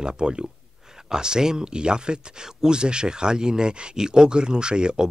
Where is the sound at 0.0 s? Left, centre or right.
Centre.